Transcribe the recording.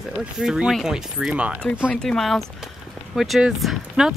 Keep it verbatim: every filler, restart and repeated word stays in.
Is it like three point three miles. three point three miles, which is not